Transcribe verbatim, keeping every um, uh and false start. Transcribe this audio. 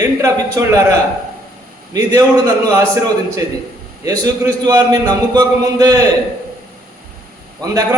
ఏంట్రా పిచ్చోళ్ళారా, మీ దేవుడు నన్ను ఆశీర్వదించేది యేసుక్రీస్తు వారిని నమ్ముకోకముందే వంద ఎకరాలు.